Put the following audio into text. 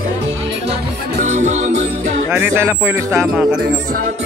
Yan, hintay lang po yung listahan mga kalingap.